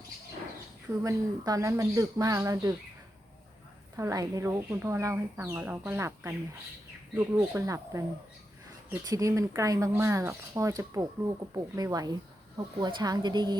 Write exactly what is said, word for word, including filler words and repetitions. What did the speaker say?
คือมันตอนนั้นมันดึกมากแล้วดึก เท่าไหร่ไม่รู้คุณพ่อเล่าให้ฟังเราก็หลับกัน ลูกๆก็หลับกัน แต่ทีนี้มันใกล้มากๆอ่ะพ่อจะปลุกลูกก็ปลุกไม่ไหวเพราะกลัวช้างจะได้ยิน